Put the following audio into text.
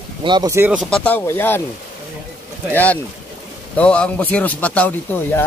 Mga busero sa Pataw, ayan. Ayan. Ito ang busero sa Pataw dito, yan.